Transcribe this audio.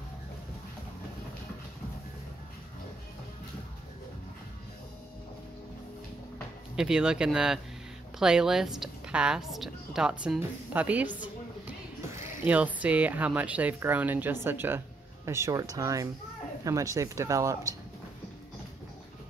If you look in the playlist past Dachshund puppies, you'll see how much they've grown in just such a short time, how much they've developed.